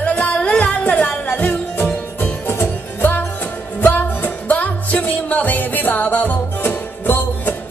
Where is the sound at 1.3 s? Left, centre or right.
Left.